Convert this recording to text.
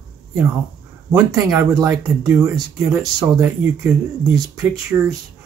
You know, one thing I would like to do is get it so that you could, these pictures